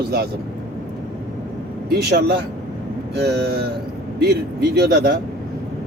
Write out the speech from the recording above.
Lazım. İnşallah bir videoda da.